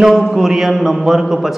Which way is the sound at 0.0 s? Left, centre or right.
Centre.